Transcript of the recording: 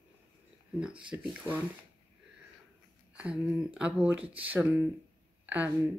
And that's the big one. I've ordered some.